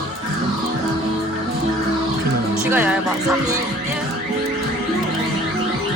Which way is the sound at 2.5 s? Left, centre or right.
Centre.